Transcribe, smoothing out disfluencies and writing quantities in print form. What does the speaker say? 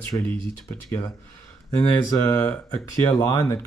It's really easy to put together. Then there's a clear line that